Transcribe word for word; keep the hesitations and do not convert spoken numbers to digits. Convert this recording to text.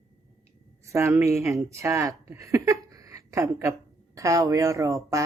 สามีแห่งชาติ ทำกับข้าวไว้รอป้า